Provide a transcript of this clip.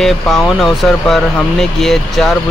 पावन अवसर पर हमने किए चार।